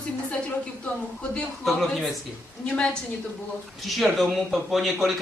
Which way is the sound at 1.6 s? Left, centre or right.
Centre.